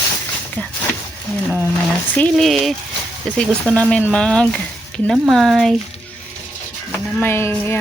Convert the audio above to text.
Ayan o, mga sili. Kasi gusto namin mag kinamay. Kinamay.